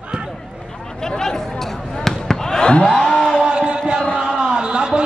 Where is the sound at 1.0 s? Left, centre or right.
Centre.